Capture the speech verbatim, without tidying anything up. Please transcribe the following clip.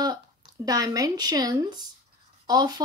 Dimensions of